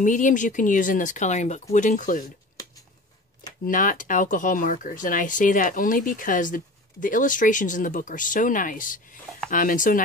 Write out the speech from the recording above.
Mediums you can use in this coloring book would include not alcohol markers, and I say that only because the illustrations in the book are so nice and so